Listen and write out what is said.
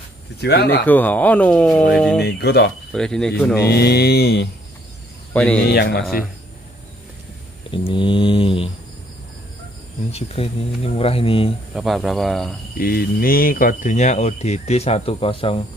Dijual. Dinego, oh no. Boleh dinego toh. Boleh dinego no. Ini. Apa ini? Yang masih. Ini. Ini juga ini murah ini. Berapa berapa? Ini kodenya ODD 10.